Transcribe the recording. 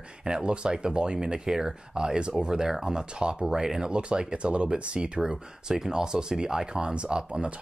And it looks like the volume indicator is over there on the top right, and it looks like it's a little bit see-through, so you can also see the icons up on the